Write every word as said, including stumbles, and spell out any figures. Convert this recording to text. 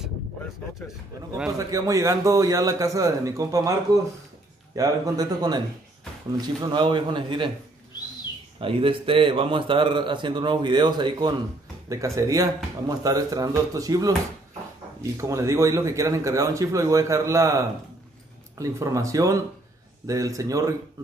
Buenas noches. Bueno, compas, aquí vamos llegando ya a la casa de mi compa Marcos. Ya bien contento con el, con el chiflo nuevo, viejo, miren. Ahí de este, vamos a estar haciendo nuevos videos ahí con de cacería. Vamos a estar estrenando estos chiflos. Y como les digo, ahí lo que quieran encargar un chiflo, ahí voy a dejar la, la información del señor.